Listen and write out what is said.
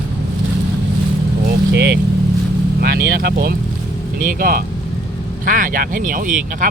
โอเค มานี้นะครับผม ทีนี้ก็ ถ้าอยากให้เหนียวอีกนะครับ